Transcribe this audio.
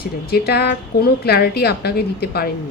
যেটার কোনো ক্ল্যারিটি আপনাকে দিতে পারেননি।